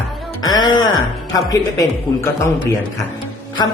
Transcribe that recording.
ทำคลิปไม่เป็นคุณก็ต้องเรียนค่ะ ทำ